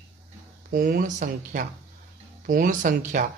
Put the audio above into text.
पूर्ण संख्या, पूर्ण संख्या।